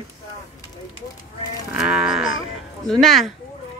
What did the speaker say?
Ah, Luna.